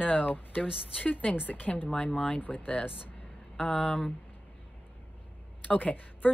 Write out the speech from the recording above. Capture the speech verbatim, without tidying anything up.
No, there was two things that came to my mind with this. Um, okay, first.